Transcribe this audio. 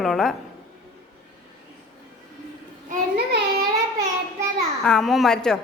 എന്നെ വേറെ പേപ്പറാ. ആ, മോൻ വരച്ചോ.